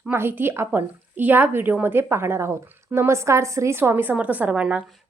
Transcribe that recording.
माहिती आपण या व्हिडिओमध्ये पाहणार आहोत. नमस्कार, श्री स्वामी समर्थ सर्वांना.